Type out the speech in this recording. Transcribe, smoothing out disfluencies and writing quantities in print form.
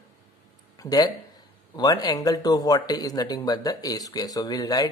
Then one angle 240 is nothing but the A square. So we'll write